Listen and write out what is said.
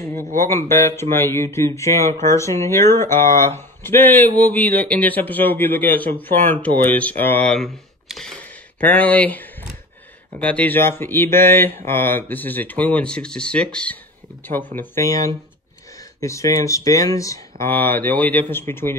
Welcome back to my YouTube channel, Carson here. Today we'll be, in this episode, we'll be looking at some FarmToys. Apparently, I got these off of eBay. This is a 2166. You can tell from the fan. This fan spins. The only difference between